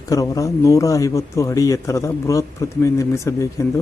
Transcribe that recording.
ಅವರ 150 ಅಡಿ ಎತ್ತರದ ಬೃಹತ್ ಪ್ರತಿಮೆ ನಿರ್ಮಿಸಬೇಕೆಂದು.